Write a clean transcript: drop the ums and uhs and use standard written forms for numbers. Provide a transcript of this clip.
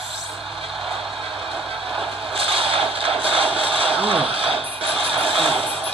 Oh.